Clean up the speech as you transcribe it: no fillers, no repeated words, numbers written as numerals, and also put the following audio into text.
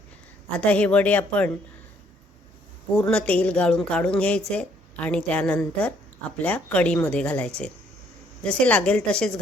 आता हे वडे आपण पूर्ण तेल गाळून काढून घ्यायचे आणि त्यानंतर आपल्या कढीमध्ये घालायचे. जसे लागेल तसेच.